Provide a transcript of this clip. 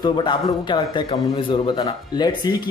तो बट आप लोगों को क्या लगता है कमेंट में जरूर बताना। Let's see कि।